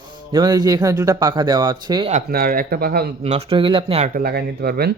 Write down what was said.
যেমন এই যে এখানে দুটো পাখা দেওয়া আছে, আপনার একটা পাখা নষ্ট হয়ে গেলে আপনি আরেকটা লাগাই নিতে পারবেন।